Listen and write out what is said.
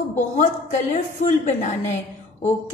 बहुत कलरफुल बनाना है। ओके।